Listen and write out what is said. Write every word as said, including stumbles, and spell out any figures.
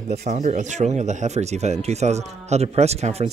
The founder of Strolling of the Heifers event in two thousand, held a press conference.